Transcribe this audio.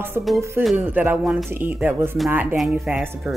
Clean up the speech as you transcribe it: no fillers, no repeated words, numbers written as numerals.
Possible food that I wanted to eat that was not Daniel Fast approved.